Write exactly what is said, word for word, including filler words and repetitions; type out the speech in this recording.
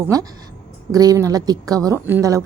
Gravy நல்லா திக்காக வரும். இந்த அளவுக்கு.